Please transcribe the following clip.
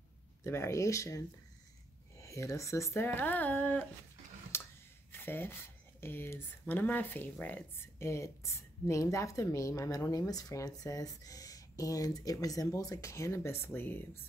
The variation, hit a sister up. Fifth is one of my favorites. It's named after me. My middle name is Francis, and it resembles a cannabis leaves.